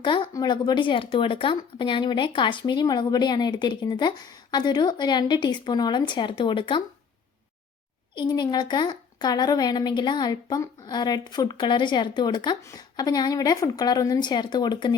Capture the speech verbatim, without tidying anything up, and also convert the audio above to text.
നമുക്ക് മുളക് പൊടി ചേർത്ത് കൊടുക്കാം. അപ്പോൾ ഞാനിവിടെ കാശ്മീരി മുളക് പൊടിയാണ് എടുത്തിരിക്കുന്നത്. അതൊരു രണ്ട് ടീസ്പൂണോളം ചേർത്ത് കൊടുക്കാം. ഇനി നിങ്ങൾക്ക് കളറ് വേണമെങ്കിൽ അല്പം red food colour ചേർത്ത് കൊടുക്കാം. അപ്പോൾ ഞാനിവിടെ ഫുഡ് കളറൊന്നും ചേർത്ത് കൊടുക്കുന്നില്ല.